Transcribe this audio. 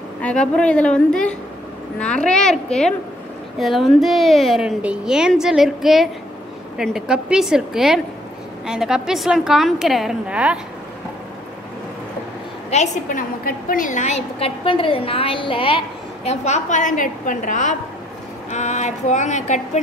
அதுக்கப்புறம் இதில் வந்து நிறையா இருக்குது. இதில் வந்து 2 ஏஞ்சல் இருக்குது, 2 கப்பீஸ் இருக்குது. நான் இந்த கப்பீஸ்லாம் காமிக்கிறேன் இருங்க. கைஸ், இப்போ நம்ம கட் பண்ணிடலாம். இப்போ கட் பண்ணுறது நான் இல்லை, என் பாப்பா தான் கட் பண்ணுறா. இப்போ வாங்க கட் பண்ணி.